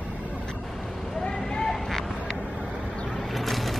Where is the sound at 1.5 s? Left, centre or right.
Centre.